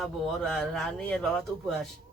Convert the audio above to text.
ওরা রানী আর বাবা তো উপবাস।